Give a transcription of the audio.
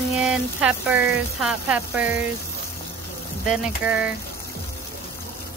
Onion, peppers, hot peppers, vinegar.